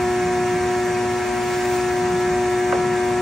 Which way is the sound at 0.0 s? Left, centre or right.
Centre.